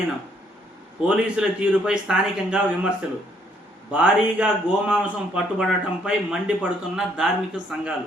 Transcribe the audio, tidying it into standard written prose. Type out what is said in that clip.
పోలీసుల తీరుపై స్థానికంగా విమర్శలు. భారీగా గోమాంసం పట్టుబడటంపై మండిపడుతున్న ధార్మిక సంఘాలు.